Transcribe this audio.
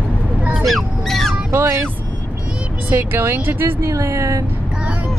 Say, boys, say going to Disneyland.